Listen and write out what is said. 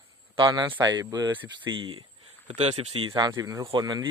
ตอนนั้นใส่เบอร์14สเตอร์14 30นะทุกคนมัน